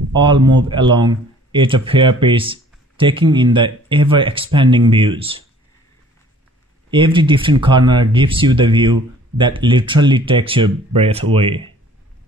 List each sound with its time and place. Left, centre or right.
0.1 s speech: centre
6.9 s speech: centre